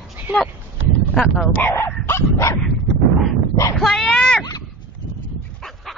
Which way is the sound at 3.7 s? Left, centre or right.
Centre.